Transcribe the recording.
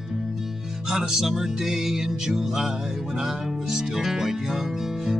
On a summer day in July when I was still quite young,